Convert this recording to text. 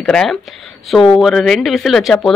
So ஒரு 2 whistle வச்சா போதும்.